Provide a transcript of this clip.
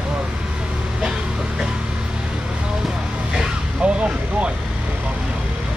我讲唔该。